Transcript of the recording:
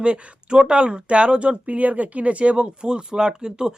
Total 13 জন প্লেয়ারকে কিনেছে এবং ফুল স্লট কিন্তু।